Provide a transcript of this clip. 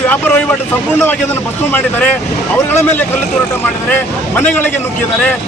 ವ್ಯಾಪಾರ ವಹಿವಾಟು ಸಂಪೂರ್ಣವಾಗಿ ಅದನ್ನು ಭಸ್ಮ ಮಾಡಿದ್ದಾರೆ. ಅವರುಗಳ ಮೇಲೆ ಕಲ್ಲು ತೂರಾಟ ಮಾಡಿದ್ದಾರೆ, ಮನೆಗಳಿಗೆ ನುಗ್ಗಿದ್ದಾರೆ.